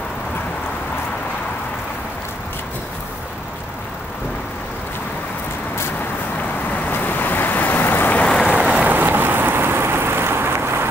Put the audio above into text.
(no speech)